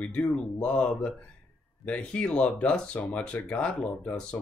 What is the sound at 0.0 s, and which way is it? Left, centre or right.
Speech, centre.